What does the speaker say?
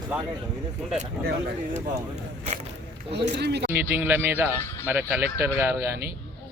మీటింగ్ల మీద మరి కలెక్టర్ గారు కానీ.